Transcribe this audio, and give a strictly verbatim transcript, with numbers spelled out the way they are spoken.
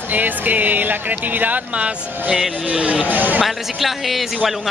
Es que la creatividad más el, más el reciclaje es igual a un